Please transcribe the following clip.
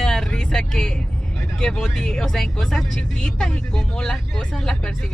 Da risa que vos, o sea, en cosas chiquitas y cómo las cosas las percibe.